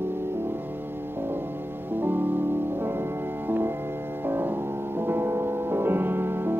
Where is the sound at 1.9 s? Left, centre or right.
Right.